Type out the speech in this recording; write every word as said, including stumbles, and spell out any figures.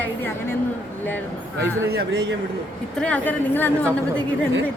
Idea അങ്ങനെയൊന്നും ഇല്ലായിരുന്നു. വൈഫിനെ ഇനി അഭിനയിക്കാൻ വിടുന്നു. ഇത്രയും ആൾക്കാരെ നിങ്ങൾ അന്ന് വന്നപ്പോഴത്തേക്ക് ഇതെന്താ?